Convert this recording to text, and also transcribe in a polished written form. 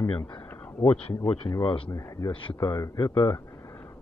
Момент очень-очень важный, я считаю, это